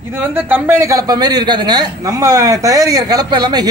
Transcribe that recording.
இது வந்து கம்பெனி கலப்பை மாரி இருக்காதுங்க. நம்ம தயாரிக்கிற கலப்பை எல்லாமே.